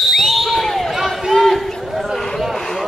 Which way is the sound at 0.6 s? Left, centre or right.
Centre.